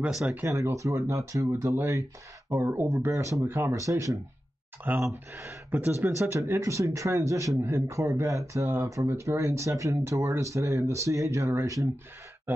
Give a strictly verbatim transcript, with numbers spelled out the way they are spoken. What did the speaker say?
Best I can to go through it, not to delay or overbear some of the conversation. Um, but there's been such an interesting transition in Corvette uh, from its very inception to where it is today in the C eight generation.